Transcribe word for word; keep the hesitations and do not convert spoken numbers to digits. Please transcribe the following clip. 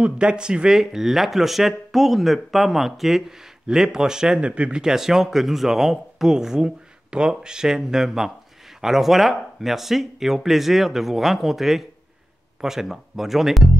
D'activer la clochette pour ne pas manquer les prochaines publications que nous aurons pour vous prochainement. Alors voilà, merci et au plaisir de vous rencontrer prochainement. Bonne journée.